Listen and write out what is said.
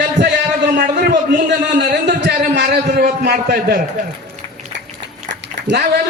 ಕೆಲಸ ಯಾರಾದ್ರೂ ಮಾಡಿದ್ರೆ ಇವತ್ತು ಮುಂದೆ ನಾವು ನರೇಂದ್ರಾಚಾರ್ಯ ಮಹಾರಾಜರು ಇವತ್ತು ಮಾಡ್ತಾ ಇದ್ದಾರೆ. ನಾವೆಲ್ಲ.